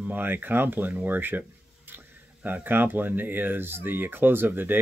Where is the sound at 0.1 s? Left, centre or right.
Right.